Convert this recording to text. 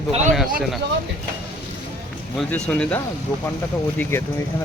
দোকানে আসছে না। বলছে সুনিতা দোকানটা তো ওদিকে, তুমি এখানে।